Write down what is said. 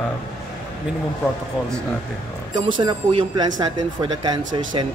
Minimum protocols natin. Kamusta na po yung plans natin for the cancer center?